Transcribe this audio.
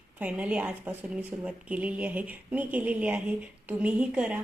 Finally आजपासून मी सुरुवात केलेली आहे, मी केलेली आहे, तुम्हीही करा.